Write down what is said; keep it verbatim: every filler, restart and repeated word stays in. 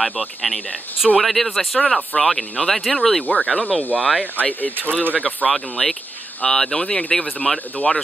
My book any day. So what I did is I started out frogging. You know, that didn't really work. I don't know why. I, it totally looked like a frog in lake. Uh, the only thing I can think of is the mud, the water's